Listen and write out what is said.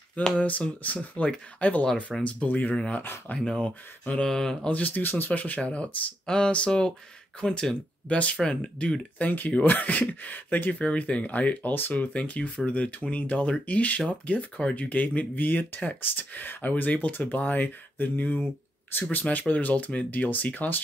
Like, I have a lot of friends, believe it or not, I know, but I'll just do some special shout outs. So Quentin, best friend, dude, thank you. Thank you for everything. I also thank you for the $20 eShop gift card you gave me via text. I was able to buy the new Super Smash Bros. Ultimate DLC costume.